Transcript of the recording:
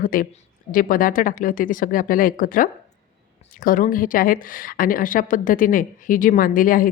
होते, जे पदार्थ टाकले होते ते सगळे आपल्याला एकत्र करून घ्यायचे आहेत. आणि अशा पद्धतीने ही जी मांदेली आहे.